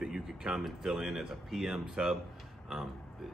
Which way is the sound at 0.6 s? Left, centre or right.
Centre.